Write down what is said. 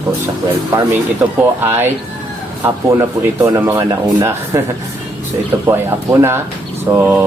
Po sa quail farming. Ito po ay apo na po ito ng mga nauna. So ito po ay apo na. So